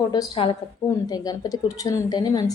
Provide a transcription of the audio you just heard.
Photos చాలా తక్కువ ఉంటాయి. గణపతి కూర్చొని ఉంటేనే మంచి.